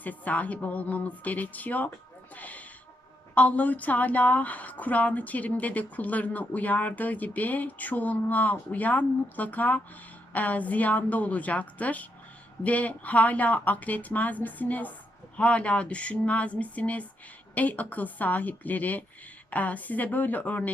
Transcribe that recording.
Sahibi olmamız gerekiyor. Allahü Teala Kur'an-ı Kerim'de de kullarını uyardığı gibi çoğunluğa uyan mutlaka ziyanda olacaktır. Ve hala akletmez misiniz? Hala düşünmez misiniz? Ey akıl sahipleri, size böyle örnek.